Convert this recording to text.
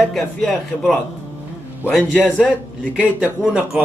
لك فيها خبرات وإنجازات لكي تكون.